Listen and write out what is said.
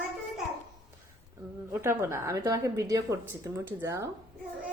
উঠাবো না, আমি তোমাকে ভিডিও করছি, তুমি উঠে যাও।